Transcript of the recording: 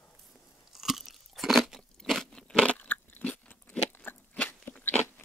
(no speech)